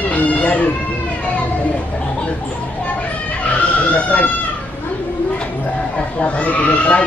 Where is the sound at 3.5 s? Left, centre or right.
Left.